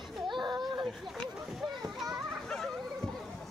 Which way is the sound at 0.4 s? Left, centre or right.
Right.